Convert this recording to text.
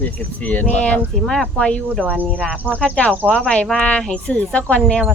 ที่ 14 แม่น สิมาปล่อยอยู่อุดรนี่ล่ะ เพราะเขาเจ้าขอไว้ว่าให้ซื้อซะก่อนแน่ว่า